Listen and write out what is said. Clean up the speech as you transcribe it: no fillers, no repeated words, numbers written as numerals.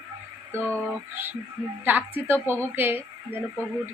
তো ডাকছি তো প্রভুকে যেন প্রভুর।